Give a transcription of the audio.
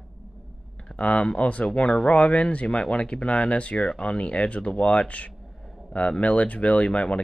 Also, Warner Robins, you might want to keep an eye on this. You're on the edge of the watch. Milledgeville, you might want to